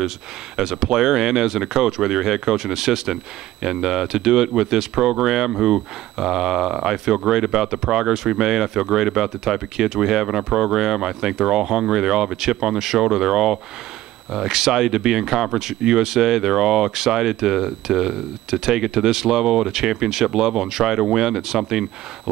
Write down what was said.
As a player and as a coach, whether you're a head coach and assistant. And to do it with this program, who I feel great about the progress we made. I feel great about the type of kids we have in our program. I think they're all hungry. They all have a chip on their shoulder. They're all excited to be in Conference USA. They're all excited to take it to this level, to championship level, and try to win. It's something